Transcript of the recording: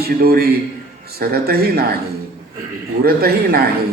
शिदोरी सरतही नाही, उरतही नाही.